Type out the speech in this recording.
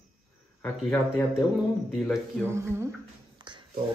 Aqui já tem até o nome dele aqui, ó. Top.